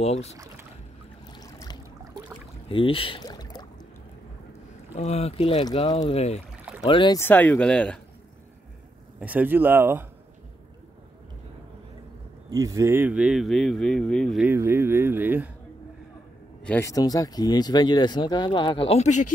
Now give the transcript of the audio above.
Óculos. Ixi. Ah, que legal, velho. Olha onde a gente saiu, galera. A gente saiu de lá, ó. E veio, veio, veio, veio, veio, veio, veio, veio, veio. Já estamos aqui. A gente vai em direção àquela barraca lá. Ó, um peixe aqui.